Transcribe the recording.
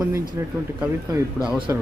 సంబంధించినటువంటి కవిత్వం ఇప్పుడు అవసరం.